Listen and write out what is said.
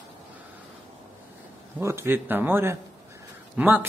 Вот вид на море.